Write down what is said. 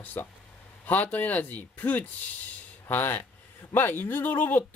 した。ハートエナジー、プーチ。はい。まあ、犬のロボット。